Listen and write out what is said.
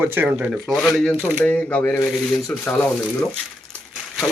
వచ్చే ఉంటాయండి. Floral designs ఉంటాయి, ఇంకా వేరే వేరే డిజైన్స్ చాలా ఉన్నాయి ఇందులో.